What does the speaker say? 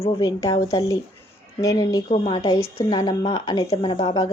వింటావు తల్లి. నేను నీకు మాట ఇస్తున్నానమ్మా అనైతే మన బాబా.